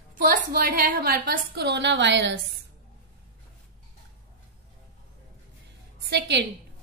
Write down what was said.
First word है हमारे पास corona virus. Second,